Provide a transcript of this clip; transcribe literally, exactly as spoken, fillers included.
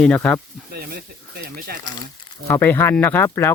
นี่นะครับ แต่ยังไม่ได้แต่ยังไม่จ่ายตังค์นะ เอาไปหั่นนะครับแล้ว